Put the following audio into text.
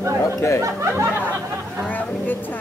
Okay. Yeah, we're having a good time.